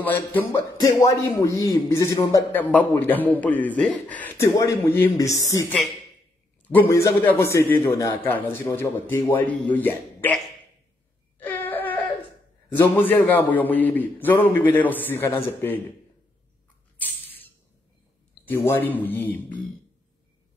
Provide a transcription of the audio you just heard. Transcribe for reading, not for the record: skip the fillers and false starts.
Tewali muyimbi, ze kino mbadde mbabuulira mumpulirize, tewali muyimbi site gwe muyinza kuteekako sente nti ono akanga. Nze kino kibaba, tewaliyo yadde. Nze omuziyayo gamba oyo omuyimbi, nze olwo olumbi gwe njagala okusisinkana nze Penge. Tewali muyimbi.